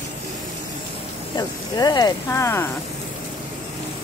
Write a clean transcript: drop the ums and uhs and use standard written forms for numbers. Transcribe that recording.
Looks good, huh?